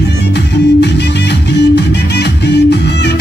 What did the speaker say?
(no speech)